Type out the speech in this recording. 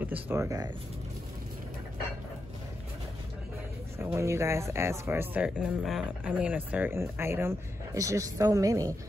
The store, guys. So when you guys ask for a certain amount, I mean a certain item, it's just so many.